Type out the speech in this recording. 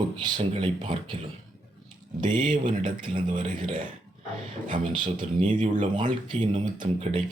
பொக்கிஷங்களை பார்க்கிலும் தேவனிடத்திலிருந்து வருகிற, ஆமென் ஸ்தோத்திரம், நீதி உள்ள வாழ்க்கையின் நிமித்தம் கிடைக்கும்.